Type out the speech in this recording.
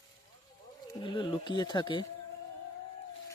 এগুলো লুকিয়ে থাকে।